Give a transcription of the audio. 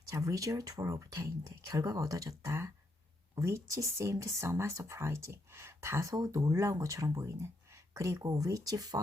자, result were obtained. 결과가 얻어졌다. Which seemed somewhat surprising. 다소 놀라운 것처럼 보이는. 그리고 which